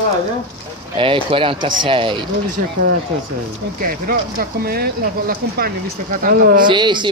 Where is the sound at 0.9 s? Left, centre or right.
Right.